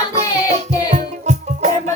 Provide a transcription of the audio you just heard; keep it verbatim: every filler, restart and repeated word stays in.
জানে কেউ প্রেম।